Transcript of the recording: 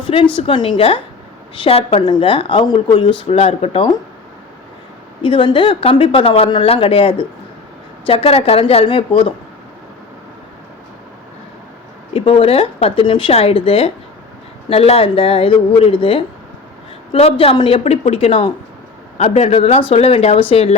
ஃப்ரெண்ட்ஸுக்கும் நீங்கள் ஷேர் பண்ணுங்கள், அவங்களுக்கும் யூஸ்ஃபுல்லாக இருக்கட்டும். இது வந்து கம்பி பதம் வரணும்லாம் கிடையாது, சர்க்கரை கரைஞ்சாலுமே போதும். இப்போ ஒரு 10 நிமிஷம் ஆயிடுது. நல்லா இந்த இது ஊறிடுது. குலோப் ஜாமுன் எப்படி பிடிக்கணும் அப்படின்றதெல்லாம் சொல்ல வேண்டிய அவசியம் இல்லை.